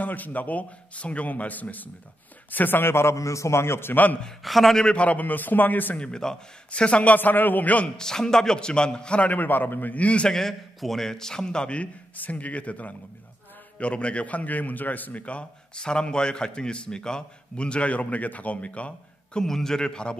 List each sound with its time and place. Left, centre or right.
0.0 s a man's voice: left
3.9 s a man's voice: left
4.4 s a man's voice: centre
4.7 s a man's voice: left
5.9 s a man's voice: centre
7.2 s a man's voice: left
8.0 s a man's voice: centre
9.3 s a man's voice: left
10.3 s a man's voice: centre; by 19.4 s left
19.4 s a man's voice: centre